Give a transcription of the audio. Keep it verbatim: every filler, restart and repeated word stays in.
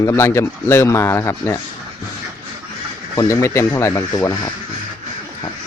กำลังจะเริ่มมาแล้วครับ เนี่ย ขนยังไม่เต็มเท่าไหร่บางตัวนะครับ ครับ